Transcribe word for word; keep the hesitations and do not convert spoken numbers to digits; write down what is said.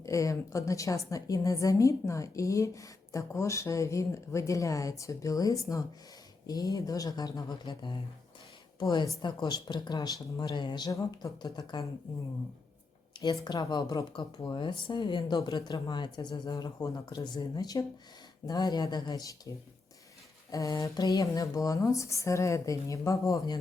Одночасно і незамітно, і також він виділяє цю білизну і дуже гарно виглядає. Пояс також прикрашен мереживом, тобто така яскрава обробка пояса. Він добре тримається за, за рахунок резиночок, два ряди гачків. Приємний бонус: всередині бавовняна.